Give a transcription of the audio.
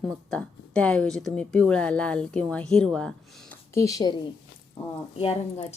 त्याऐवजी तुम्ही पिवळा, लाल किंवा हिरवा, केशरी या रंगाचे.